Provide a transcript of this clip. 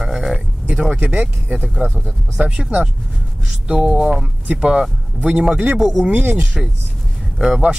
Hydro-Québec, это как раз вот этот поставщик наш, что типа вы не могли бы уменьшить ваш